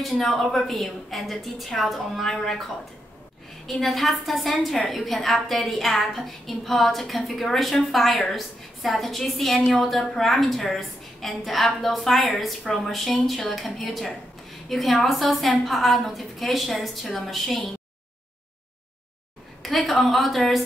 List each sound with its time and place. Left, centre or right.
0.0 s a woman's voice: centre
3.6 s a woman's voice: centre
19.6 s a woman's voice: centre